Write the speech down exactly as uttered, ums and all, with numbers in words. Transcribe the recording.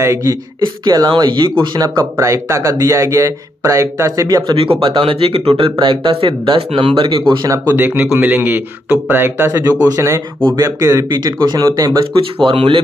आएगी। इसके अलावा ये क्वेश्चन आपका प्रायिकता का दिया गया है। प्रायिकता से भी आप सभी को पता होना चाहिए कि टोटल प्रायिकता से दस नंबर के क्वेश्चन आपको देखने को मिलेंगे। तो प्रायिकता से जो क्वेश्चन है वो भी आपके रिपीटेड क्वेश्चन होते हैं, बस कुछ फॉर्मूले।